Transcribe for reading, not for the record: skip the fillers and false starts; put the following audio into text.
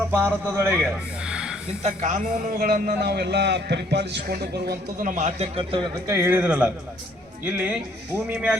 ಭಾರತದೊಳಗೆ ಇಂಥ ಕಾನೂನುಗಳನ್ನು ನಾವೆಲ್ಲ ಪರಿಪಾಲಿಸಿಕೊಂಡು ಬರುವಂಥದ್ದು ನಮ್ಮ ಆದ್ಯ ಕರ್ತವ್ಯ. ಅದಕ್ಕೆ ಹೇಳಿದ್ರಲ್ಲ, ಇಲ್ಲಿ ಭೂಮಿ ಮೇಲೆ.